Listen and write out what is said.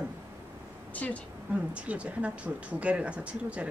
치료제. 치료제 하나, 둘, 두 개를 가서 치료제를.